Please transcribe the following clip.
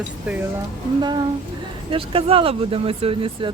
Пощастило. Да. Я ж казала, будемо сьогодні святкувати.